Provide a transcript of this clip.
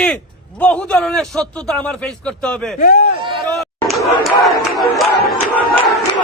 বহু ধরনের শত্রুতা আমার ফেস করতে হবে। কারণ।